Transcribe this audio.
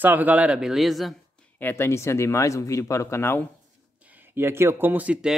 Salve galera, beleza? Tá iniciando aí mais um vídeo para o canal. E aqui ó, como se